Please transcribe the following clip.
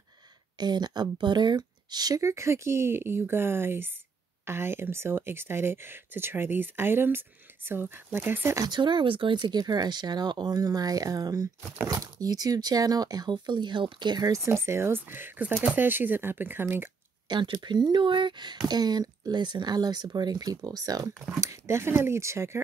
and a butter sugar cookie, you guys. I am so excited to try these items. So like I said, I told her I was going to give her a shout out on my YouTube channel and hopefully help get her some sales, because like I said, she's an up and coming entrepreneur, and listen, I love supporting people, so definitely check her.